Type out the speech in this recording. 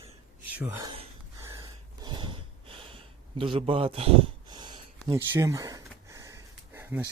Що дуже багато нікчем.